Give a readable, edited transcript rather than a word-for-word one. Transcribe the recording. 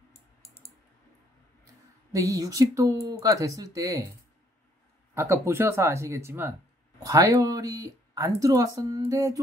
근데 이 60도가 됐을 때 아까 보셔서 아시겠지만 과열이 안 들어왔었는데.